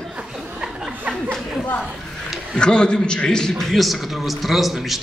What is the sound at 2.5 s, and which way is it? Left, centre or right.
A man's voice, centre.